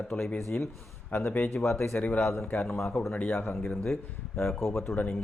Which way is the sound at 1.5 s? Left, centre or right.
Left.